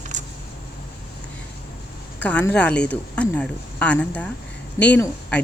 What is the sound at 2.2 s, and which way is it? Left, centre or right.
Speech, centre.